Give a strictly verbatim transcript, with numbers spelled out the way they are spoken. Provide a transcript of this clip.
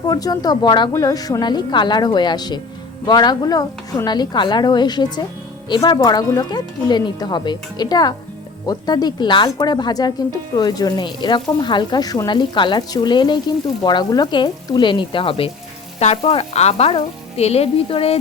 পর্যন্ত বড়াগুলো সোনালি কালার হয়ে আসে। বড়াগুলো সোনালি কালার হয়ে এসেছে। এবার বড়াগুলোকে তুলে নিতে হবে। এটা অত্যাধিক লাল করে ভাজার কিন্তু প্রয়োজন নেই। এরকম হালকা সোনালি কালার চলে এলেই কিন্তু বড়াগুলোকে তুলে নিতে হবে। তারপর আবারও তেলের ভিতরে।